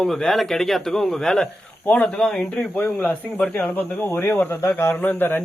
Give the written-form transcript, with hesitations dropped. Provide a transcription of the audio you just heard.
உங்க வேலை கிடைக்காததுக்கும் உங்க வேலை போனதுக்கும் அங்க இன்டர்வியூ போய் உங்களை அசிங்கப்படுத்தி அனுப்புறதுக்கும் ஒரே ஒருத்தர் தான் காரணம், இந்த.